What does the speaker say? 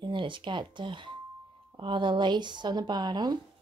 And then it's got all the lace on the bottom.